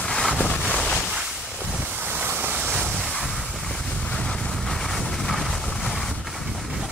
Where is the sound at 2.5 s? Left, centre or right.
Right.